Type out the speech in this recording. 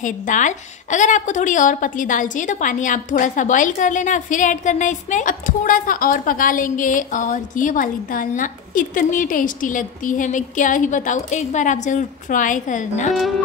है दाल। अगर आपको थोड़ी और पतली दाल चाहिए तो पानी आप थोड़ा सा बॉईल कर लेना, फिर ऐड करना इसमें। अब थोड़ा सा और पका लेंगे। और ये वाली दाल ना इतनी टेस्टी लगती है, मैं क्या ही बताऊँ, एक बार आप ज़रूर ट्राई करना।